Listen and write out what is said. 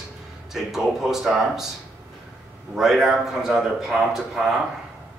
Take goalpost arms. Right arm comes under palm to palm.